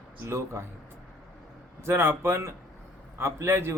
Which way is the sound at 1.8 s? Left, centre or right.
Right.